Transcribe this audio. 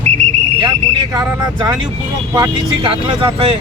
या गुन्हेगाराला जाणीवपूर्वक पाठीशी घातलं जात आहे.